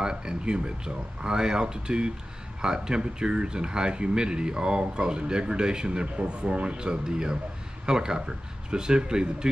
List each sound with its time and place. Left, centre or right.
0.0 s speech: centre